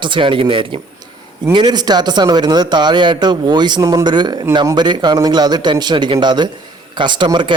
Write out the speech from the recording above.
കാണിക്കുന്നതായിരിക്കും. ഇങ്ങനെയൊരു സ്റ്റാറ്റസാണ് വരുന്നത്. താഴെയായിട്ട് വോയിസ് എന്ന് പറഞ്ഞൊരു നമ്പർ കാണുന്നെങ്കിൽ അത് ടെൻഷൻ അടിക്കേണ്ട, അത് കസ്റ്റമർ.